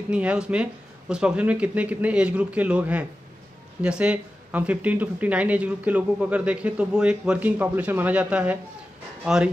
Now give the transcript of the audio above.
कितनी है, उसमें उस पॉपुलेशन में कितने कितने एज ग्रुप के लोग हैं। जैसे हम 15 to 59 age group के लोगों को अगर देखें तो वो एक वर्किंग पॉपुलेशन माना जाता है और।